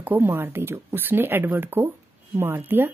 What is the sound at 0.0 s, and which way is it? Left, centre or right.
Speech, right.